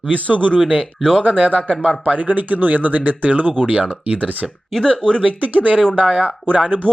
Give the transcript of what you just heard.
വിശ്വഗുരുവിനെ ലോക നേതാക്കന്മാർ പരിഗണിക്കുന്നു എന്നതിന്റെ തെളിവ് കൂടിയാണ് ഈ ദൃശ്യം. ഇത് ഒരു വ്യക്തിക്ക് നേരെ ഉണ്ടായ ഒരു അനുഭവം.